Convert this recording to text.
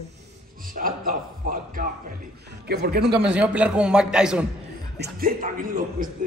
Shut the fuck up, Eli. ¿Que por qué nunca me enseñó a pelear como Mike Tyson? Este está bien loco, este.